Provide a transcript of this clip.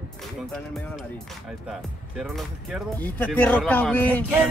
Ahí está en el medio de la nariz. Ahí está. Cierra el ojo izquierdo. Quítate, Roca, güey.